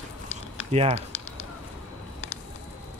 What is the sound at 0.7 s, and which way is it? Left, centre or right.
Speech, right.